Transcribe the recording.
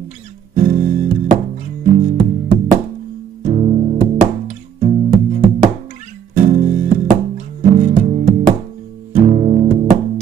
(no speech)